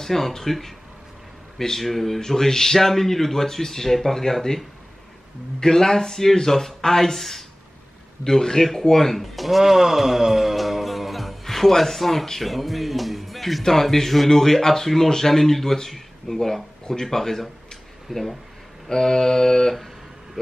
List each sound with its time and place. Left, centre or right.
0.0 s speech: centre
1.8 s speech: centre
5.6 s speech: centre
10.5 s music: centre
11.4 s speech: centre
18.9 s mantra: centre